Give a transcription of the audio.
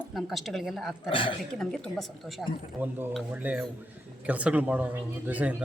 ನಮ್ಮ ಕಷ್ಟಗಳಿಗೆಲ್ಲ ಆಗ್ತಾರೆ. ಅದಕ್ಕೆ ನಮಗೆ ತುಂಬ ಸಂತೋಷ ಆಗುತ್ತೆ. ಒಂದು ಒಳ್ಳೆಯ ಕೆಲಸಗಳು ಮಾಡೋ ದಿಸೆಯಿಂದ.